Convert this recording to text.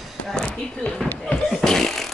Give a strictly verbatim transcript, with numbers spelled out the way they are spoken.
He poo in my face.